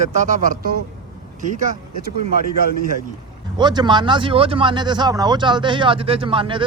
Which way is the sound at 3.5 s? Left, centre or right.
Centre.